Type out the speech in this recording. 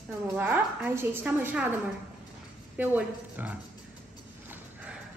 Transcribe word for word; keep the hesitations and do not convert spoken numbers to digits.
Vamos lá. Ai, gente, tá manchado, amor? Meu olho. Tá.